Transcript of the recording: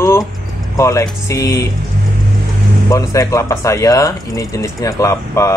Koleksi bonsai kelapa saya. Ini jenisnya kelapa.